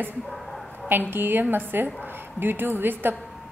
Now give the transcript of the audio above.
Anterior muscle, due to which the